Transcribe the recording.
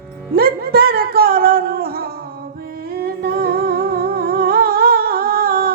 নিত্যের করণ হবে না।